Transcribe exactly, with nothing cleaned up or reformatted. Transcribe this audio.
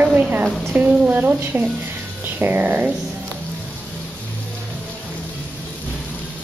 We have two little cha- chairs.